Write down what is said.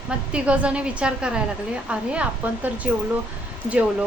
मग तिघंजणे विचार करायला लागले, अरे आपण तर जेवलो जेवलो.